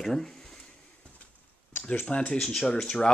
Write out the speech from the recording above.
Bedroom. There's plantation shutters throughout.